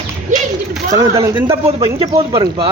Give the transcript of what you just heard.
தள்ளுங்க தள்ளுங்க. இந்த போது இங்கே போது பாருங்கப்பா.